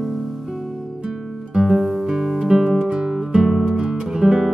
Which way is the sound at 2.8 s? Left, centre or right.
Centre.